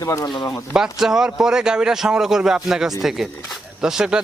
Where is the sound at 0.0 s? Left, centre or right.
Left.